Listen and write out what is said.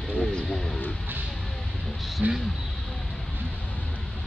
Como assim?